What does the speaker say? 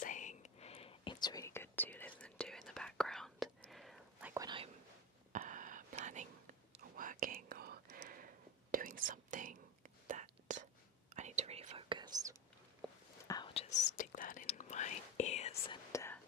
Saying it's really good to listen to in the background, like when I'm planning or working or doing something that I need to really focus. I'll just stick that in my ears and.